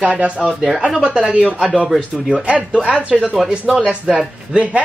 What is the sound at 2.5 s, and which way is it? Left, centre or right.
A woman's voice, right.